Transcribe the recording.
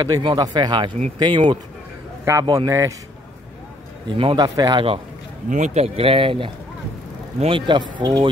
Do irmão da Ferragem, não tem outro. Cabonesto, irmão da Ferragem, ó. Muita grelha, muita folha.